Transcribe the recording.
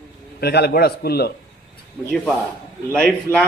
పిల్లకాయలకు కూడా స్కూల్లో. ముజీఫా life long.